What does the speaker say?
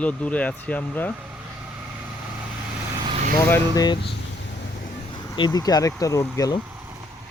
দূরে আছি আমরা। নড়াইলের এদিকে আরেকটা রোড গেল।